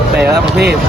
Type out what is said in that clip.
แต่ละประเภท